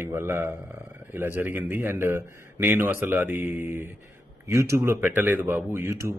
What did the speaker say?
వల్ల ఇలా జరిగింది. అండ్ నేను అసలు అది యూట్యూబ్లో పెట్టలేదు బాబు. యూట్యూబ్.